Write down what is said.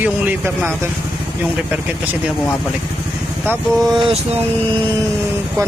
Yung lever natin, yung repair kit kasi hindi na bumabalik. Tapos nung